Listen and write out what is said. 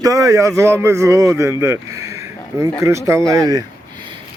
Та, я з вами згоден, да. Ну, кришталеві.